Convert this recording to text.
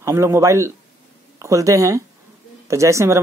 हम लोग मोबाइल खोलते हैं तो जैसे मेरा।